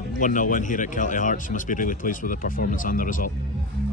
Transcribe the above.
1-0 win here at Kelty Hearts. You must be really pleased with the performance and the result.